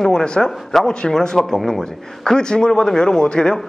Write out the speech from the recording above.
행동을 했어요? 라고 질문할 수밖에 없는 거지. 그 질문을 받으면 여러분 어떻게 돼요?